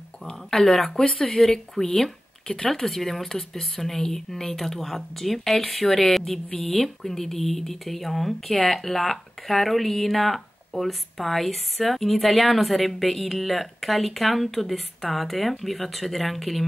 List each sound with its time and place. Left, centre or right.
0.3 s a sound: centre
0.7 s speech: centre
2.4 s speech: centre
2.7 s speech: centre